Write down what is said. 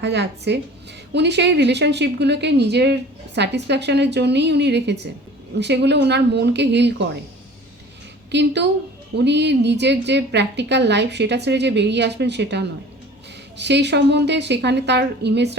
যাচ্ছে উনি সেই রিলেশনশিপগুলোকে নিজের স্যাটিসফ্যাকশানের জন্যই উনি রেখেছে, সেগুলো ওনার মনকে হিল করে। কিন্তু উনি নিজের যে প্র্যাকটিক্যাল লাইফ সেটা ছেড়ে যে বেরিয়ে আসবেন সেটা নয়। সেই সম্বন্ধে সেখানে তার ইমেজটা।